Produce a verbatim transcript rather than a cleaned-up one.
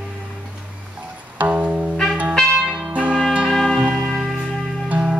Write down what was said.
(no speech)